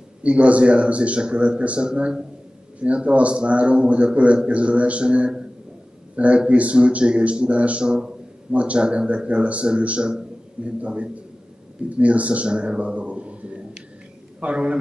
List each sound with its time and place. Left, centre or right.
0.2 s a man's voice: right
7.8 s a man's voice: right
8.5 s a man's voice: right